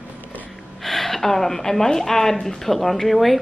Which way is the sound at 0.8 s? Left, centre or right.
Centre.